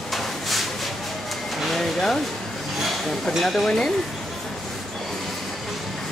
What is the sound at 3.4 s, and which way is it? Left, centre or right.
Speech, centre.